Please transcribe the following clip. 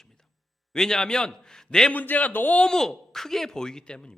왜냐하면 내 문제가 너무 크게 보이기 때문입니다.